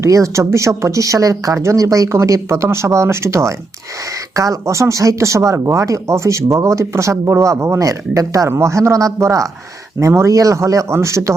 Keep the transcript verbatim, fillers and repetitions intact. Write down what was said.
দুই হাজার চব্বিশ ও পঁচিশ সালের কার্যনির্বাহী কমিটির প্রথম সভা অনুষ্ঠিত হয়। কাল অসম সাহিত্য সভার গুয়াহাটি অফিস ভগবতী প্রসাদ বড়ুয়া ভবনের ডক্টর মহেন্দ্রনাথ বরা মেমোরিয়াল হলে অনুষ্ঠিত।